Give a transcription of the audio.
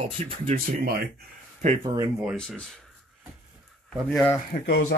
Producing my paper invoices. But yeah, it goes.